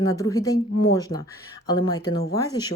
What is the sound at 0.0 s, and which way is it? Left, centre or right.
A woman's voice, centre.